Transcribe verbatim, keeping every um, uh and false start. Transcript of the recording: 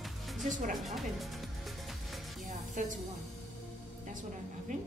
Is this what I'm having? Yeah, thirty-one. That's what I'm having.